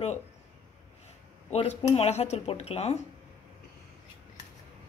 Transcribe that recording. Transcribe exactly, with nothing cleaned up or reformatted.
ஒரு ஒரு ஸ்பூன் மிளகாத்தூள் போட்டுக்கலாம்.